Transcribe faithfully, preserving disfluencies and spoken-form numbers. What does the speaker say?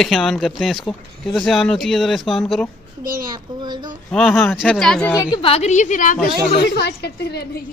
देखें, ऑन करते हैं इसको। किधर से ऑन होती है? ज़रा इसको ऑन करो। दे, मैं आपको बोल दूं। हाँ हाँ अच्छा। चार्जर लेके भाग रही है, फिर आप माशाअल्लाह। वाच करते रहना।